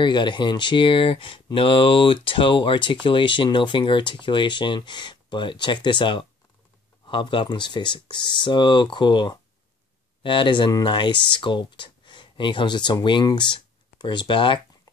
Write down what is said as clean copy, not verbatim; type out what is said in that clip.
You got a hinge here. No toe articulation, no finger articulation. But check this out. Hobgoblin's face looks so cool. That is a nice sculpt. And he comes with some wings for his back.